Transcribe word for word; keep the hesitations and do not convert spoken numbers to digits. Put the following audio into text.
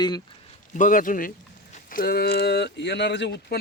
बघा तुम्ही, तर येणारं जे उत्पन्न.